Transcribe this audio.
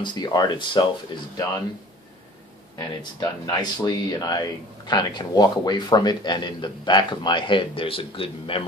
Once the art itself is done, and it's done nicely, and I kind of can walk away from it, and in the back of my head there's a good memory.